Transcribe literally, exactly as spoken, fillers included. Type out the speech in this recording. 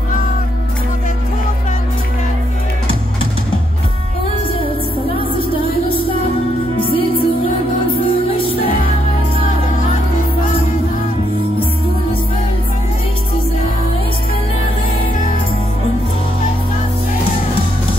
Und jetzt verlass ich deine Stadt. Ich seh zurück und fühl mich schwer, weil ich gerade angefangen hab. Was du nicht willst, bin ich zu sehr. Ich bin der Regen und du bist das Meer.